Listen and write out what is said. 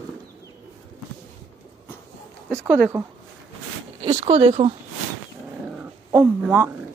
इसको देखो, इसको देखो, ओ माँ।